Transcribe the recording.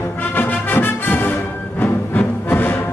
(no speech)